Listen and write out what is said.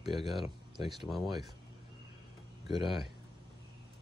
I got them. Thanks to my wife. Good eye.